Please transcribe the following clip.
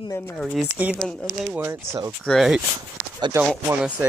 Memories, even though they weren't so great. I don't want to say.